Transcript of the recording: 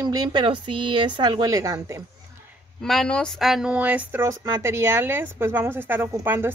Bling, pero sí es algo elegante. Manos a nuestros materiales, pues vamos a estar ocupando.